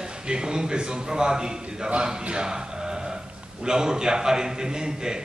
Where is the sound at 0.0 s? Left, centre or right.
Centre.